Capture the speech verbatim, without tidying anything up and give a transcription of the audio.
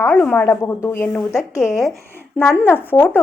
ಹಾಳು ಮಾಡಬಹುದು ಎನ್ನುವುದಕ್ಕೆ ನನ್ನ ಫೋಟೋ.